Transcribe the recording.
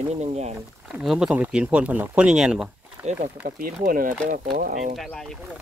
นิดนึงยาน เออ บ่ต้องไปปีนโพนเพิ่นดอก โพนใหญ่ๆ นั่นบ่ เอ้ย ก็ปีนโพนนั่นน่ะ แต่ว่าขอเอา